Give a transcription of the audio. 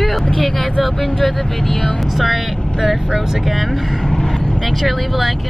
Okay guys, I hope you enjoyed the video. Sorry that I froze again. Make sure to leave a like.